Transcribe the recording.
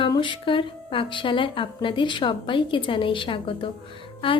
নমস্কার, পাকশালায় আপনাদের সবাইকে জানাই স্বাগত। আজ